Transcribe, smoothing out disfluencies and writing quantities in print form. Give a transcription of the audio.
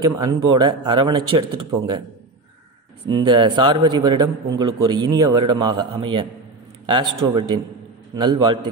அன்போட அரவணைச்சு எடுத்துகிட்டு போங்க. இந்த சார்வரி வருடம் உங்களுக்கு ஒரு இனிய வருடமாக அமைய ஆஸ்ட்ரோவெட்டின் நல்வாழ்த்துக்கள்.